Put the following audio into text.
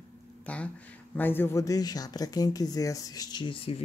tá? Mas eu vou deixar para quem quiser assistir esse vídeo.